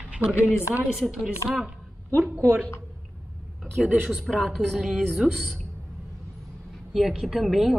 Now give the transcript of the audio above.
Organizar e setorizar por cor. Aqui eu deixo os pratos lisos. E aqui também,